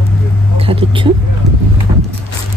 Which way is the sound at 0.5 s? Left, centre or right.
Centre.